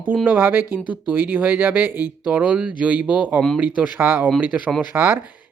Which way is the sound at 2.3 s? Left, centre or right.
Centre.